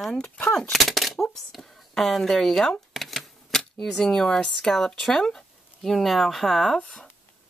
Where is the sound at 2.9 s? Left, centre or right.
Centre.